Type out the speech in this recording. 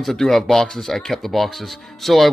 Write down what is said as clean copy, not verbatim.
I do have boxes, I kept the boxes, so I